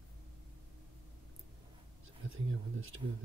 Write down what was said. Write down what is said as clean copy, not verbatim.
So I think I want this to go.